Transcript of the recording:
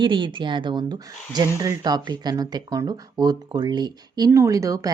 ಈ ರೀತಿಯಾದ ಒಂದು ಜನರಲ್ ಟಾಪಿಕನ್ನು ತೆಕ್ಕೊಂಡು ಓದ್ಕೊಳ್ಳಿ. ಇನ್ನು ಉಳಿದವು.